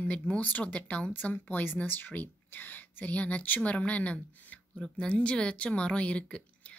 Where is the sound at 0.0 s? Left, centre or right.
Left.